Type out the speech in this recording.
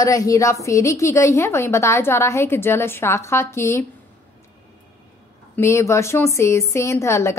हेरा फेरी की गई है। वहीं बताया जा रहा है कि जल शाखा के में वर्षों से सेंध लगा।